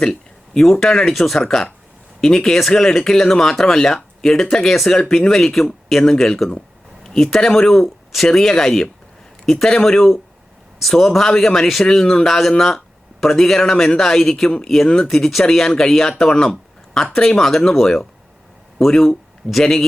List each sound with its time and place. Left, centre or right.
0.0 s speech: centre
15.1 s speech: centre